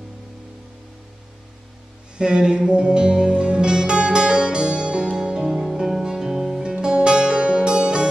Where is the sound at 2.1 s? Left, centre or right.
Centre.